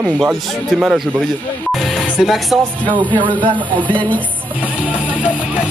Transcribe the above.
Mon bras, t'es mal à je brille. C'est Maxence qui va ouvrir le bal en BMX.